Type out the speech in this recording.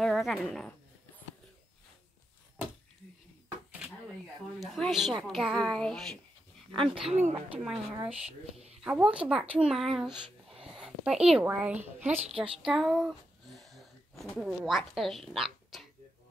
I don't know. What's up, guys? I'm coming back to my house. I walked about 2 miles. But either way, let's just go. What is that?